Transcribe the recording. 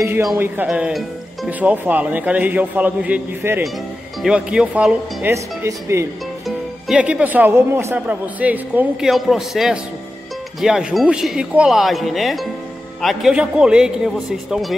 Região aí, o pessoal fala, né? Cada região fala de um jeito diferente. Eu aqui eu falo espelho. E aqui, pessoal, eu vou mostrar para vocês como que é o processo de ajuste e colagem, né? Aqui eu já colei, que nem vocês estão vendo.